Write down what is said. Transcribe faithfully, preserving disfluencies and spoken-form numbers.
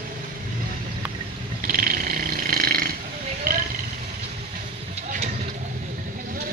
(no speech)